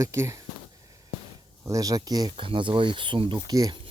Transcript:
Лежаки, називаю їх сундуки.